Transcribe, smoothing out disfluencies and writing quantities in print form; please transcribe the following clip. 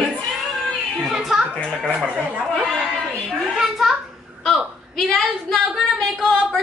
You can't talk? Tiene la cara de marcada. You can't talk? Oh, Vidal's now gonna make a